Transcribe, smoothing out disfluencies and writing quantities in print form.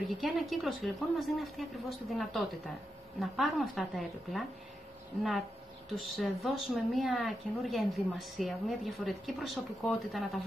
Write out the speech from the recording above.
Γεωργική ανακύκλωση λοιπόν μας δίνει αυτή ακριβώς τη δυνατότητα να πάρουμε αυτά τα έπιπλα, να τους δώσουμε μια καινούργια ενδυμασία, μια διαφορετική προσωπικότητα, να τα